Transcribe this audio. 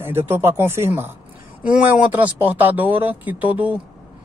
Ainda estou para confirmar. Um é uma transportadora que todo.